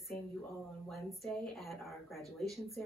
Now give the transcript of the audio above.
Seeing you all on Wednesday at our graduation ceremony.